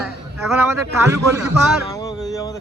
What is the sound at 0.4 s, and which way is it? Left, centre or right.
Speech, centre.